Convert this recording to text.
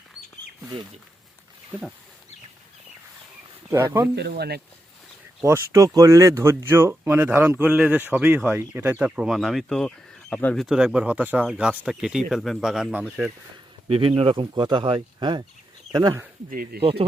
জি জি। তাই না? তো এখন ভিতরেও অনেক কষ্ট করলে, ধৈর্য মানে ধারণ করলে যে সবই হয়, এটাই তার প্রমাণ। আমি তো আপনার ভিতরে একবার হতাশা, গাছটা কেটেই ফেলবেন, বাগান মানুষের বিভিন্ন রকম কথা হয়, হ্যাঁ, তাই না? জি জি। কত।